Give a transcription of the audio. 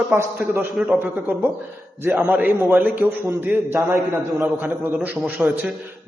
5 থেকে 10 মিনিট অপেক্ষা করব যে আমার এই মোবাইলে কেউ ফোন দিয়ে জানায় কিনা যে ওনার ওখানে কোনো ধরনের সমস্যা হয়েছে।